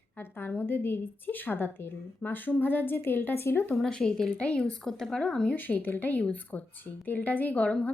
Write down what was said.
আর তার মধ্যে দিয়ে দিচ্ছি সাদা তেল। মাশরুম ভাজার যে তেলটা ছিল তোমরা সেই তেলটাই ইউজ করতে পারো, আমিও সেই তেলটাই ইউজ করছি। তেলটা যেই গরম হবে।